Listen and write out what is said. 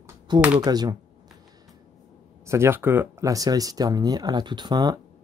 Pour l'occasion. C'est-à-dire que la série s'est terminée à la toute fin.